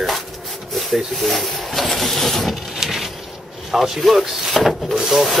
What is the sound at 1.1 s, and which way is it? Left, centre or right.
Printer, centre.